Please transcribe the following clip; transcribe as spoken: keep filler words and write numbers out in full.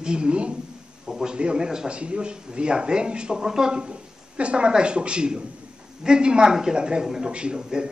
Τιμή, όπως λέει ο Μέγας Βασίλειος, διαβαίνει στο πρωτότυπο. Δεν σταματάει στο ξύλο. Δεν τιμάμε και λατρεύουμε το ξύλο, βέβαια.